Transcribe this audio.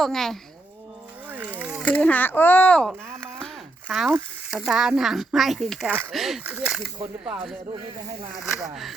ไง ถือหาโอ้ น้ำมา เอาตาหนังมาอีกแล้ว เรียกผิดคนหรือเปล่าเนี่ยรูปนี้ไม่ให้มาดีกว่า